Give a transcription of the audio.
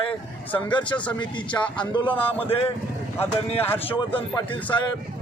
संघर्ष समितीच्या आंदोलनामध्ये आदरणीय हर्षवर्धन पाटील साहेब.